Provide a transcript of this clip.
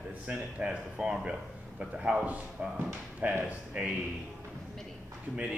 The Senate passed the Farm Bill, but the House passed a committee.